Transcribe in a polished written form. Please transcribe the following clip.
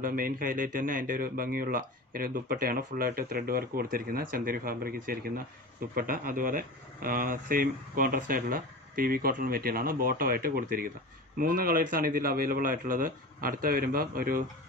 Main highlight തന്നെ അതിന്റെ ഒരു ഭംഗിയുള്ള ഒരു ദുപ്പട്ടയാണ്. ഫുള്ളായിട്ട് ത്രെഡ് വർക്ക് കൊടുത്തിരിക്കുന്ന ചന്ദേരി ഫാബ്രിക് ചെയ്തിരിക്കുന്ന ദുപ്പട്ട. അതുപോലെ സെയിം കോൺട്രാസ്റ്റ് ആയിട്ടുള്ള PV cotton മെറ്റീരിയലാണ് ബോട്ടമായിട്ട് കൊടുത്തിരിക്കുന്നത്. മൂന്ന് കളേഴ്സാണ് ഇതിൽ അവൈലബിൾ ആയിട്ടുള്ളത്. അടുത്ത വരുമ്പോൾ ഒരു